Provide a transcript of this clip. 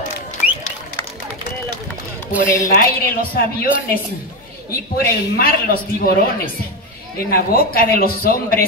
Por el aire los aviones y por el mar los tiburones. En la boca de los hombres.